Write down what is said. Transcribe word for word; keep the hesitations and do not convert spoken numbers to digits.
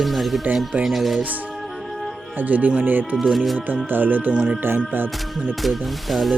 জন্য আর কি টাইম পাই না গাইস। আর যদি মানে এত ধনী হতাম তাহলে তো মানে টাইম পা মানে পেতাম, তাহলে।